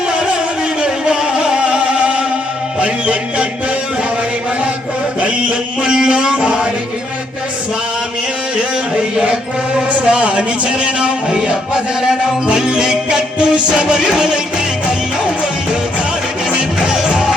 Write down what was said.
மறந்திடுவான். பள்ளிக்கட்டு கல்லும் முள்ளும் சுவாமியே சுவாமி சரணம். ஐயப்ப சரணம். பள்ளிக்கட்டு சபரிமலைக்கு கல்லும் முள்ளும் காலுக்கு.